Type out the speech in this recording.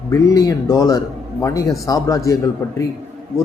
Billion dollar வணிக சாம்ராஜ்யங்கள் பற்றி.